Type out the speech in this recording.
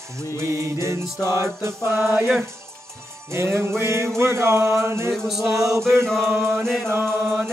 We didn't start the fire, and when we were gone, it will still burn on and on.